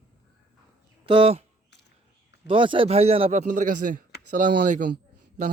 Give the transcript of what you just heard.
তো দোয়া চাই ভাইজান আপনাদের কাছে। সালামু আলাইকুম।